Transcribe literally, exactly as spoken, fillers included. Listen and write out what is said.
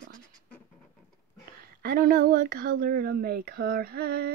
I don't know what color to make her hair.